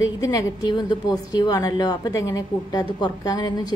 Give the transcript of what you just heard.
ഇത് നെഗറ്റീവും ഇത് പോസിറ്റീവും ആണല്ലോ, അപ്പോൾ ഇതെങ്ങനെ കൂട്ടുക, അത് കുറക്കുക, അങ്ങനെയൊന്നും.